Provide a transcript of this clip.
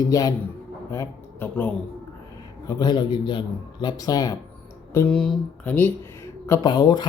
ยืนยันครับตกลง เขาก็ให้เรายืนยันรับทราบ ตึงคราวนี้กระเป๋า